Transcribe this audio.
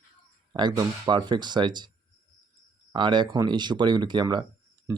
একদম perfect size. আর এখন এই সুপারিগুলোকে আমরা